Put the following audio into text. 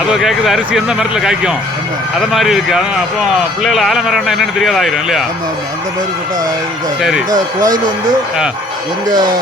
அப்போ கேட்குது அரிசி எந்த மரத்தில் காய்க்கும், அதை மாதிரி இருக்கு. அதான் அப்போ பிள்ளைகளை ஆலமரம்னா என்னன்னு தெரியாதாயிரும் இல்லையா? ஆமாம் ஆமாம், அந்த மாதிரி போட்டால். சரி. இந்த கோயில் வந்து எங்கள்